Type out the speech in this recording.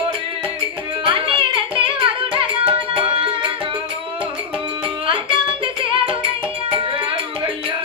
12 வருட காலம் பஞ்சம் வந்து சேருதையா.